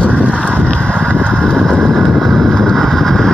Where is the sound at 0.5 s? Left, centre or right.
Left.